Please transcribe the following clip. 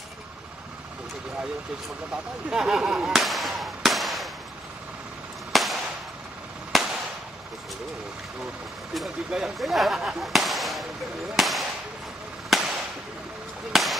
Sige, ayaw, face magnatatay. Pinagigayang-gaya.